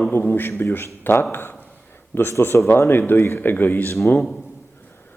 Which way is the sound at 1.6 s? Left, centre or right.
Left.